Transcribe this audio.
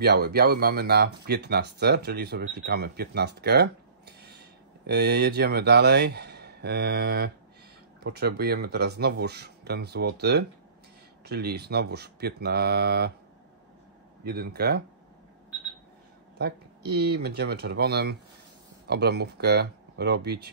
Biały. Biały mamy na 15, czyli sobie klikamy 15. Jedziemy dalej. Potrzebujemy teraz znowuż ten złoty, czyli znowuż 15 jedynkę. Tak? I będziemy czerwonym obramówkę robić.